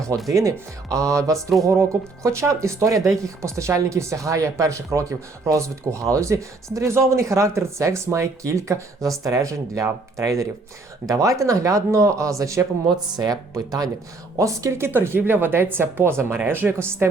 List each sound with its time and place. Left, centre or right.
0.3 s speech: right
13.1 s a woman's voice: right